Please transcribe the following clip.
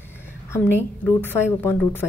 हमने √5 अपॉन √5।